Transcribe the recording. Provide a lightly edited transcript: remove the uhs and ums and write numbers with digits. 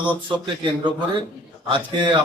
উৎসবকে কেন্দ্র করে আজকে।